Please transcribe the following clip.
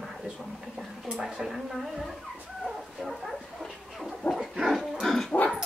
Nej, det tror jeg ikke, jeg har. Du har bare ikke så lange negle, vel? Det var godt.